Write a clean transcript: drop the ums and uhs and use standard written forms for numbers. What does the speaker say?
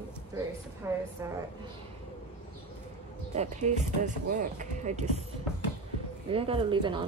Very surprised that that paste does work. I gotta leave it on.